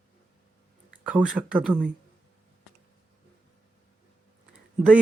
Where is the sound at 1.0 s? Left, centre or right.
Centre.